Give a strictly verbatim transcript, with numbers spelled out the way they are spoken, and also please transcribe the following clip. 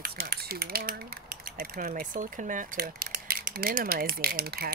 It's not too warm. I put on my silicone mat to minimize the impact.